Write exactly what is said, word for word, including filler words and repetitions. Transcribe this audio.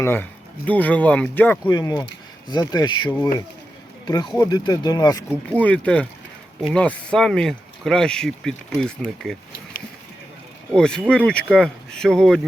Дуже вам дякуємо за те, що ви приходите до нас, купуєте. У нас самі кращі підписники. Ось виручка сьогодні.